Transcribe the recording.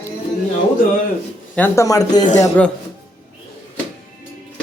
ಹೌದು. ಎಂತ ಮಾಡ್ತಿದ್ಯಾ ಬ್ರೋ?